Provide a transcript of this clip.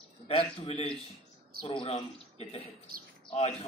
Back to village programme के तहत आज हम।